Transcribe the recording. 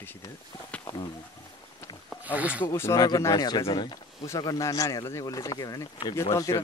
अब उसको उस सरको नानीहरूलाई चाहिँ, उसको नानीहरूलाई चाहिँ उसले चाहिँ के भने यो तलतिर।